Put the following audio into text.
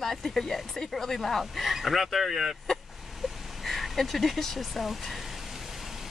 Not there yet. Say it really loud. I'm not there yet. Introduce yourself.